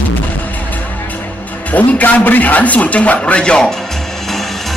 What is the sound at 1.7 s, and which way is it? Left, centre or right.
A man's voice, left.